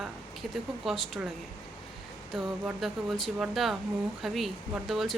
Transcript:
খেতে খুব কষ্ট লাগে। তো বড়দাকে বলছি, বড়দা মোমো খাবি? বড়দা বলছে।